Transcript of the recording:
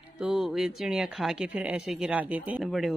तो ये चिड़िया खा के फिर ऐसे गिरा देते हैं बड़े।